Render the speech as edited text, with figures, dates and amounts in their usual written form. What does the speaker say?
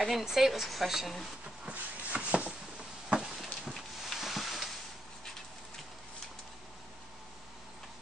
I didn't say it was a question.